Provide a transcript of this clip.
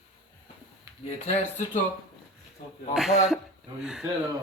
Yeter, stop. Kapat. Ya yeter ha.